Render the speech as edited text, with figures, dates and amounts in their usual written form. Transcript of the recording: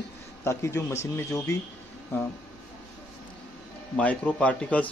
ताकि जो मशीन में जो भी माइक्रो पार्टिकल्स।